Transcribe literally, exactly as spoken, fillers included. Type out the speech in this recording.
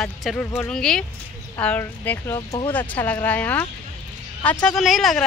ज़रूर बोलूँगी। और देख लो बहुत अच्छा लग रहा है यहाँ, अच्छा तो नहीं लग रहा।